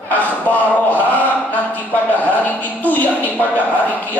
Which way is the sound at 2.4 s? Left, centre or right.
Left.